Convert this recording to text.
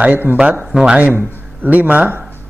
Ayat 4 Nuaim. 5.